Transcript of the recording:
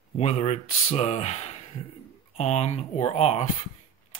Whether it's on or off.